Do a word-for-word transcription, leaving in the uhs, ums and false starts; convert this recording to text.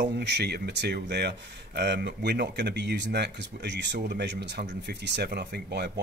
Long sheet of material there. Um, we're not gonna be using that 'cause, as you saw, the measurement's hundred fifty-seven, I think, by